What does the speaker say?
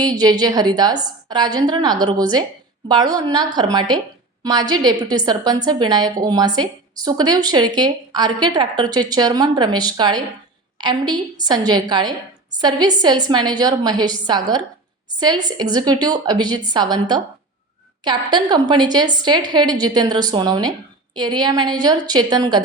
जे. जे. हरिदास, राजेंद्र नागरगोजे, बाळू अण्णा खरमाटे, माजी डेप्युटी सरपंच विनायक ओमासे, सुखदेव शेळके, RK ट्रॅक्टरचे chairman Ramesh Kale, MD Sanjay Kale, service sales manager Mahesh Sagar, sales executive Abhijit Sawant, captain कंपनीचे state head Jitendra Sonawane, area manager Chetan.